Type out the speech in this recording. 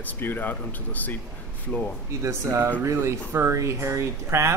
Spewed out onto the sea floor. This really furry, hairy crab.